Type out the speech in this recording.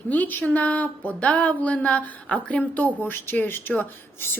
Пригнічена, подавлена, а крім того, ще що всю